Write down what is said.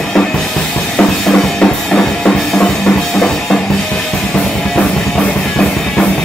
(no speech)